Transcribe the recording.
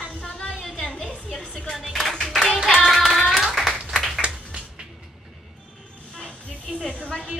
担当のゆうちゃんです。よろしくお願いします。ゆうちゃん。はい、10期生椿。